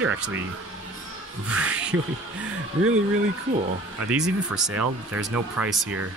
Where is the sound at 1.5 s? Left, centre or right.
Centre.